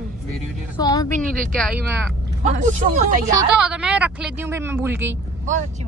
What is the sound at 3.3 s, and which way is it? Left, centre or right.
A woman's voice, centre.